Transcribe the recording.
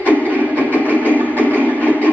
(no speech)